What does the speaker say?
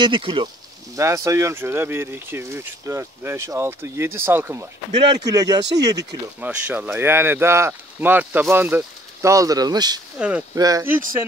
7 kilo. Ben sayıyorum şöyle 1, 2, 3, 4, 5, 6, 7 salkım var. Birer kilo gelse 7 kilo. Maşallah. Yani daha Mart'ta bandı daldırılmış. Evet. Ve ilk sene.